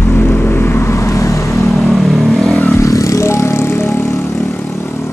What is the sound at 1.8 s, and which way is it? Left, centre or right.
Vehicle, centre.